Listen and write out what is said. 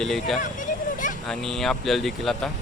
त्या आणि आपल्याला देखील आता.